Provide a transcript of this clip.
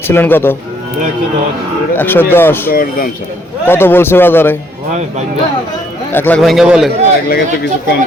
ছিলেন কত? 110। কত বলছে বাজারে? 1 লাখ ভেঙে বলে। 1 লাখের তো কিছু কম।